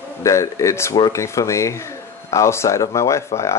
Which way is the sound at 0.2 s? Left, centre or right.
Left.